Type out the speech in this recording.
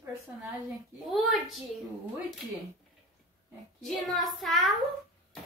Personagem aqui. Woody. O Woody. Aqui. Dinossauro.